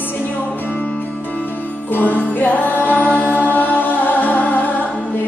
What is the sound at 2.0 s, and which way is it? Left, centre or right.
Music, left.